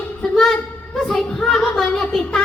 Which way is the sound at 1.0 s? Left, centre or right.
Centre.